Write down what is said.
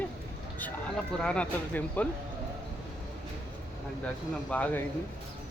చాలా పురాతన టెంపుల్. నాకు దర్శనం బాగా అయింది.